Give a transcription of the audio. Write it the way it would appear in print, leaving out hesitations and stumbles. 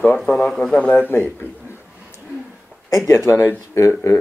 Tartanak, az nem lehet népi. Egyetlen egy